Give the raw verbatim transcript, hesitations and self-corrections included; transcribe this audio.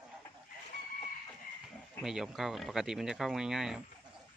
ไม่ยอมเข้าครับปกติมันจะเข้าง่ายๆครับ